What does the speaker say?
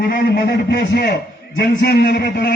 ఈరోజు మొదటి ప్లేస్ లో జనసేన నిలబెట్టడానికి.